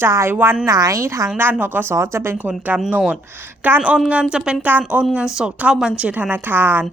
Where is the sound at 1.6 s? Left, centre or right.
Right.